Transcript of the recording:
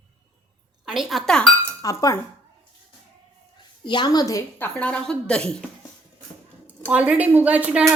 आणि आता आपण यामध्ये टाकणार आहोत दही. ऑलरेडी मुगाची डाळ.